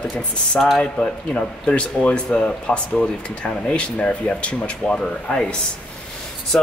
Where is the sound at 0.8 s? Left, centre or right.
Centre.